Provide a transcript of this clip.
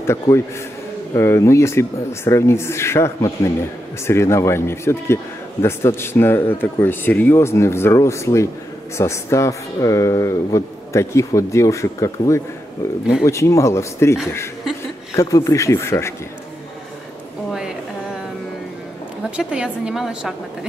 Такой, ну, если сравнить с шахматными соревнованиями, все-таки достаточно такой серьезный, взрослый состав. Вот таких вот девушек, как вы, ну, очень мало встретишь. Как вы пришли в шашки? Ой, вообще-то я занималась шахматами.